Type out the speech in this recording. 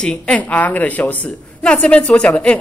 行 mRNA 的修饰。那这边所讲的